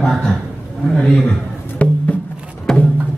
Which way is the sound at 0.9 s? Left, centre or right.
Centre.